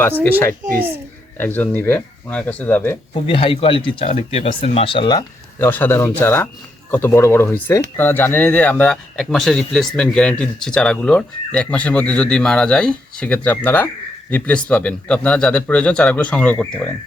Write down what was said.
আজকে 60 পিস একজন নিবে, ওনার কাছে যাবে। খুবই হাই কোয়ালিটির চারা দেখতে পাচ্ছেন, মাশাআল্লাহ অসাধারণ চারা, কত বড় বড় হয়েছে। আপনারা জানেন যে আমরা এক মাসের রিপ্লেসমেন্ট গ্যারান্টি দিচ্ছি চারাগুলোর, যে এক মাসের মধ্যে যদি মারা যায় সেক্ষেত্রে আপনারা রিপ্লেস পাবেন। তো আপনারা যাদের প্রয়োজন চারাগুলো সংগ্রহ করতে পারেন।